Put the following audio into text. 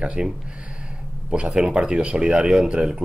Casim, pues hacer un partido solidario entre el club.